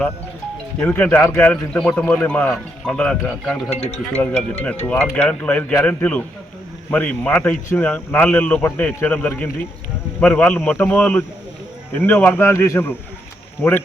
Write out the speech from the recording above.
ఎందుకంటే 6 గ్యారెంటీ ఇంత మొట్టమొదటి మా మండల కాంగ్రెస్ అధ్యక్షుడు శివరాజ్ గారు చెప్పినట్టు 6 గ్యారెంటీలు 5 గ్యారెంటీలు మరి మాట ఇచ్చిన 4 నెలల లోపలనే చేయడం జరిగింది. మరి వాళ్ళు మొట్టమొదలు ఎన్నో వాగ్దానాలు చేసినారు. 3.